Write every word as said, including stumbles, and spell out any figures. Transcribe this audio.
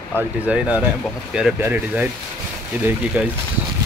आज डिज़ाइन आ रहे हैं बहुत प्यारे प्यारे डिज़ाइन। ये देखिए गाइस।